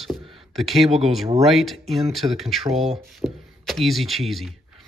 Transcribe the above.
The cable goes right into the control. Easy cheesy.